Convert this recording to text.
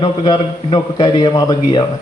പിന്നോക്കക്കാരിയായ മാതംഗിയാണ്.